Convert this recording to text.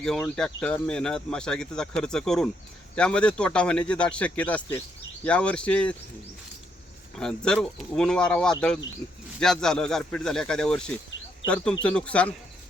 घेऊन ट्रॅक्टर, मेहनत, मशागतीचा खर्च करून त्यामध्ये तोटा होण्याची दाट शक्यता असते. यावर्षी जर ऊन, वारा, वादळ जास्त झालं, गारपीट झाली एखाद्या वर्षी, तर तुमचं नुकसान.